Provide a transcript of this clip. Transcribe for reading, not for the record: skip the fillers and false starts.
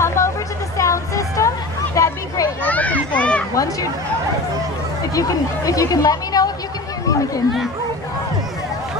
Come over to the sound system, that'd be great. We're looking for you. If you can let me know if you can hear me, Mackenzie.